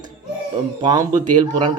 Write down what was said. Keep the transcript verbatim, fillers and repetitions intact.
பாம்பு, தேள், புறான்.